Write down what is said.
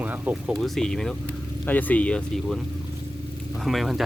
นะหกหรือสี่ไม่รู้ น่าจะสี่เออสี่หุน ไม่มั่นใจ